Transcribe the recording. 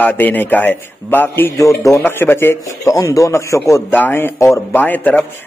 देने का है। बाकी जो दो नक्श बचे तो उन दो नक्शों को दाएं और बाएं तरफ।